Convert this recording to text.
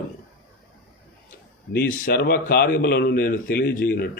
నీ సర్వకార్యములను నేను తెలియజేయనట్లు.